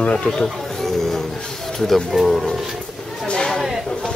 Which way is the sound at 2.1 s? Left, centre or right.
Centre.